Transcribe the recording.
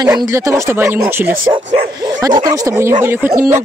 Не для того, чтобы они мучились, а для того, чтобы у них были хоть немного.